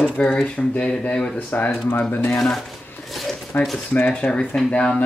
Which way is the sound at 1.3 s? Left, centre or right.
Left.